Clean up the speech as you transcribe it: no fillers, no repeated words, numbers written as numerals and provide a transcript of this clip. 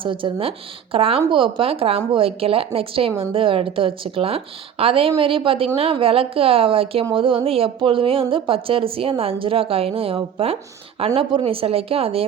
வச்சுருந்தேன். கிராம்பு வைப்பேன், கிராம்பு வைக்கலை, நெக்ஸ்ட் டைம் வந்து எடுத்து வச்சுக்கலாம். அதேமாரி பார்த்திங்கன்னா விளக்கு வைக்கும் போது வந்து எப்பொழுதுமே வந்து பச்சரிசியும் அந்த 5 ரூபா காயினும் வைப்பேன். அன்னபூர்ணி சிலைக்கும் அதே.